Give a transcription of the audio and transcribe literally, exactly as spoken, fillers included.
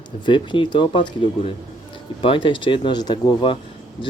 Wypchnij te łopatki do góry. I pamiętaj jeszcze jedno, że ta głowa.